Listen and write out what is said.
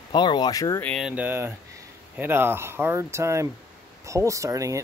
Power washer and had a hard time pull starting it.